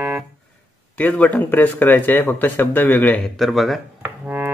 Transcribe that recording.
तेच button press करायचे आहे, फक्त शब्द वेगळे आहेत. तर बघा.